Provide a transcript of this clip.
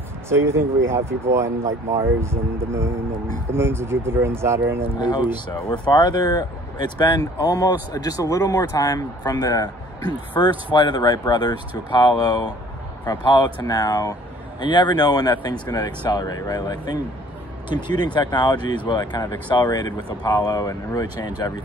So you think we have people in like Mars and the moon and the moons of Jupiter and Saturn and maybe... I hope so. We're farther. It's been almost just a little more time from the first flight of the Wright brothers to Apollo, from Apollo to now. And you never know when that thing's going to accelerate, right? Like computing technology is what like kind of accelerated with Apollo and really changed everything.